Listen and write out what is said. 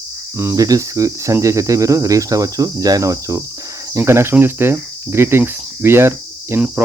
Details send చేసి అయితే మీరు రిజిస్టర్ అవ్వచ్చు, జాయిన్ అవ్వచ్చు. ఇంకా నెక్స్ట్ వన్ చూస్తే, greetings, we are in.